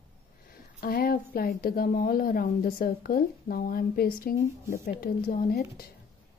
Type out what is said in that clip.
I have applied the gum all around the circle. Now I am pasting the petals on it.